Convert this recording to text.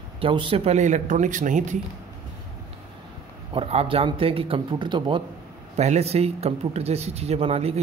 क्या उससे पहले इलेक्ट्रॉनिक्स नहीं थी? और आप जानते हैं कि कंप्यूटर तो बहुत पहले से ही कंप्यूटर जैसी चीज़ें बना ली गई।